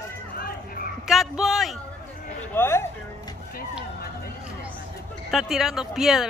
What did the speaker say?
Cat boy. Está tirando piedra.